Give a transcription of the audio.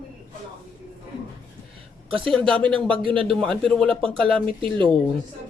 Kasi ang dami ng bagyo na dumaan pero wala pang calamity loan.